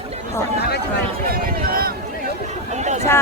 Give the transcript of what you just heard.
자.